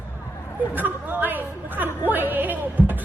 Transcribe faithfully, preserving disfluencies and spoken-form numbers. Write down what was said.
คำกล้วยคำกล้วยเอง